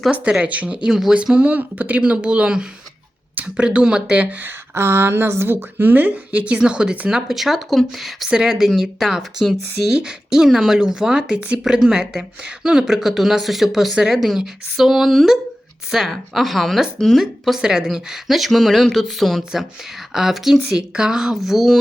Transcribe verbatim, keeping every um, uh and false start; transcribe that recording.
Скласти речення. Їм восьмому потрібно було придумати а, на звук Н, який знаходиться на початку, всередині та в кінці, і намалювати ці предмети. Ну, наприклад, у нас ось посередині сон. Це, ага, у нас Н посередині. Значить, ми малюємо тут сонце. А в кінці кавун.